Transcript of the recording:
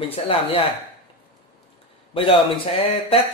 Mình sẽ làm như này. Bây giờ mình sẽ test.